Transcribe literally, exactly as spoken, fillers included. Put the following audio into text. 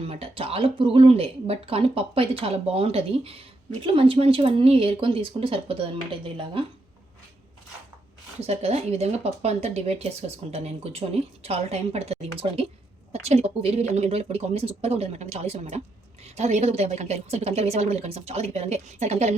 అనమాట. చాలా పురుగులు ఉండే, బట్ కానీ పప్పు అయితే చాలా బాగుంటుంది. వీటిలో మంచి మంచివన్నీ ఏరుకొని తీసుకుంటే సరిపోతుంది అనమాట. ఇది ఇలాగా చూసారు కదా, ఈ విధంగా పప్పు అంతా డివైడ్ చేసుకుంటాను నేను కూర్చొని. చాలా టైం పడుతుంది ఉంచుకోవడానికి. పచ్చికంది పప్పు, వేడి వేడి అన్నం, ఎండ్రాయిల పొడి కాంబినేషన్ సూపర్గా ఉంటుంది అనమాట. నాకు చాలా ఇష్టం అనమాట. చాలా రేర్గా దొరుకుతాయి అబ్బాయి కంకాయలు. అసలు కంకాయలు వేసే వాళ్ళు కూడా లేరు కనీసం, చాలా తగ్గిపోయారు. అందుకే సరే కంకాయలు.